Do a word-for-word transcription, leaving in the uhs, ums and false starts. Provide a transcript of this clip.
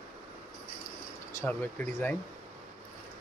আরও একটা ডিজাইন।